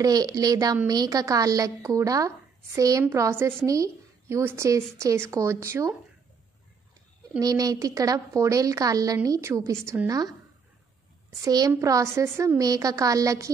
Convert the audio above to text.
లేదా మేక కాళ్ళకు కూడా సేమ్ ప్రాసెస్ని యూస్ చేసుకోవచ్చు. నేనైతే ఇక్కడ పొడేల్ కాళ్ళని చూపిస్తున్నా. సేమ్ ప్రాసెస్ మేక కాళ్ళకి.